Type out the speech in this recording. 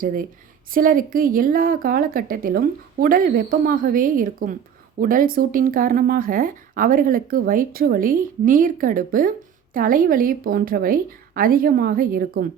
சிலருக்கு எல்லா காலகட்டத்திலும் உடல் வெப்பமாகவே இருக்கும். உடல் சூட்டின் காரணமாக அவர்களுக்கு வயிற்று வலி, நீர்க்கடுப்பு, தலைவலி போன்றவை அதிகமாக இருக்கும்.